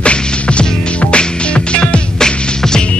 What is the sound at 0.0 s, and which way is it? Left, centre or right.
Music, left.